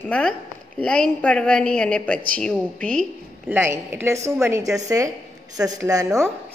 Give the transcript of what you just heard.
માં લાઈન પાડવાની અને પછી ઊભી લાઈન, એટલે શું બની જશે? સસલાનો.